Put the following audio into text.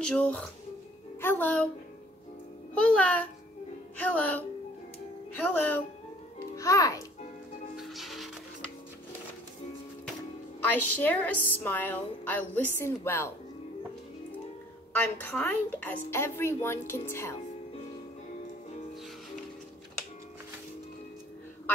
Bonjour. Hello. Hola. Hello. Hello. Hi. I share a smile, I listen well. I'm kind as everyone can tell.